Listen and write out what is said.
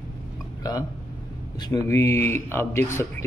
कमरा, उसमें भी आप देख सकते।